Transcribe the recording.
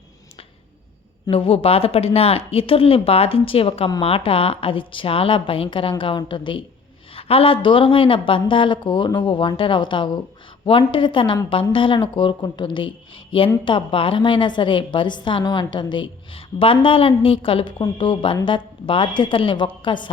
నువ్వు బాధపడినా ఇతరుల్ని బాధించే ఒక మాట అది చాలా భయంకరంగా ఉంటుంది. అలా దూరమైన బంధాలకు నువ్వు ఒంటరవుతావు. ఒంటరితనం బంధాలను కోరుకుంటుంది. ఎంత భారమైనా సరే భరిస్తాను అంటుంది. బంధాలన్నీ కలుపుకుంటూ బాధ్యతల్ని ఒక్క.